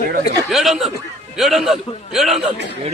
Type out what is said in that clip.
700, 700, 700.